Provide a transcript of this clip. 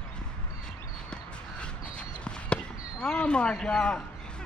Oh my God.